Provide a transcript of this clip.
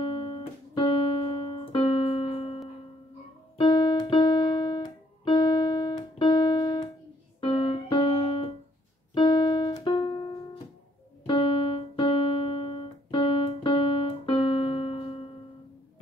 (no speech)